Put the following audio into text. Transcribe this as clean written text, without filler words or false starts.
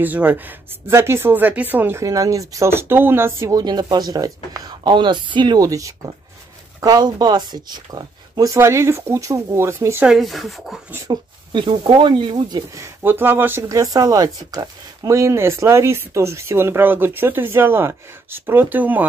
Переживаю. Записывал, записывал, ни хрена не записал. Что у нас сегодня на пожрать? А у нас селедочка, колбасочка. Мы свалили в кучу в горы, смешались в кучу. Кони, люди. Вот лавашек для салатика. Майонез. Лариса тоже всего набрала. Говорит, что ты взяла? Шпроты в масле.